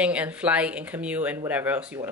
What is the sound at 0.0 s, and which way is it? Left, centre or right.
Speech, centre.